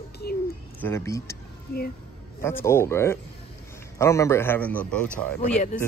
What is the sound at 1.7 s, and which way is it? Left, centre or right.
Speech, left.